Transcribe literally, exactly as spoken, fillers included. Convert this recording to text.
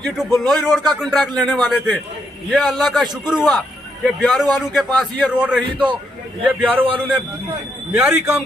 To Balnoi road का contract लेने वाले थे। ये अल्लाह का शुक्र हुआ कि बिहार वालों के पास ये रोड रही तो ये बिहार वालों ने म्यारी काम।